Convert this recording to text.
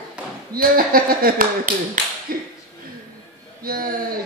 Yay! Yay!